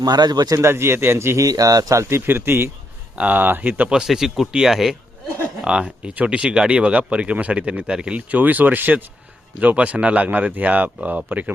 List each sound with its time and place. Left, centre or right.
0.0 s a man's voice: right
0.6 s a man's voice: right
1.4 s speech: right
2.0 s speech: right
3.9 s speech: centre
5.6 s speech: centre